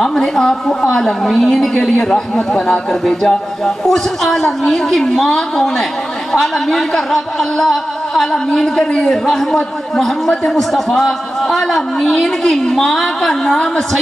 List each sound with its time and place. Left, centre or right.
0.0 s a man's voice: centre
1.7 s a man's voice: left; by 13.6 s centre